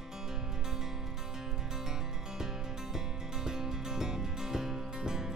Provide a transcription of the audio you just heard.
(no speech)